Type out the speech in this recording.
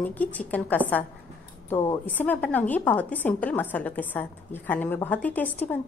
यानी कि चिकन कसा। तो इसे मैं बनाऊंगी बहुत ही सिंपल मसालों के साथ। ये खाने में बहुत ही टेस्टी बनती।